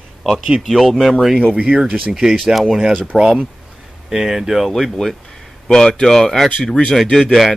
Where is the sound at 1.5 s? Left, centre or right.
Right.